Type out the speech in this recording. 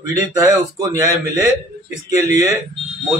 पीड़ित है उसको न्याय मिले, इसके लिए।